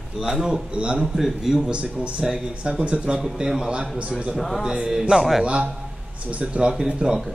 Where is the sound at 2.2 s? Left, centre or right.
Centre.